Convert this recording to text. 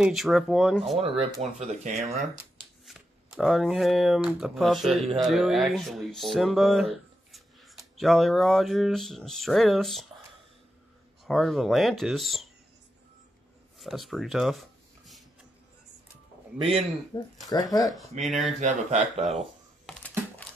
Each rip one. I want to rip one for the camera. Nottingham, the Puppet, Dewey, Simba, Jolly Rogers, Stratos, Heart of Atlantis. That's pretty tough. Me and Crack pack. Me and Aaron can have a pack battle.